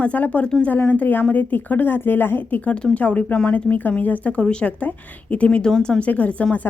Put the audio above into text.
मसाला परतून झाल्यानंतर यामध्ये तिखट घातलेलं आहे. तिखट तुमच्या आवडीप्रमाणे तुम्ही कमी जास्त करू शकताय. इथे मी 2 चमचे घरचं मसाला.